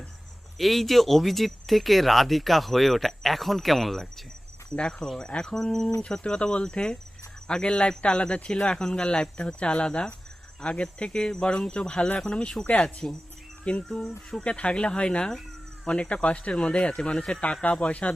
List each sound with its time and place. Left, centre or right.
0.6 s speech: centre
4.7 s cricket: centre
7.4 s speech: centre
12.2 s cricket: centre
13.7 s speech: left
16.9 s cricket: centre
17.4 s speech: left